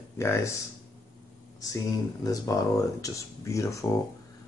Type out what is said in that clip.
Guys, seeing this bottle, it's just beautiful.